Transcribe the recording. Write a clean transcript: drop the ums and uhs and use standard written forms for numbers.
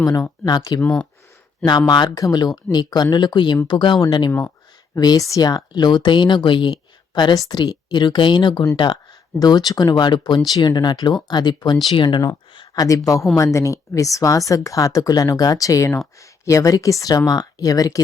నాకిమ్ము. నా మార్గములు నీ కన్నులకు ఇంపుగా ఉండనిమ్ము. వేశ్య లోతైన గొయ్యి, పరస్త్రీ ఇరుకైన గుంట, దోచుకునివాడు పొంచియుండునట్లు అది పొంచియుండును. అది బహుమందిని విశ్వాసఘాతకులనుగా చేయును. ఎవరికి శ్రమ, ఎవరికి